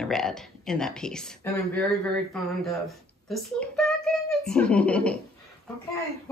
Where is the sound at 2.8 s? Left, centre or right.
Centre.